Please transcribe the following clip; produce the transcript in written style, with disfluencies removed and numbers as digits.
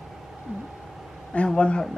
I have one heart.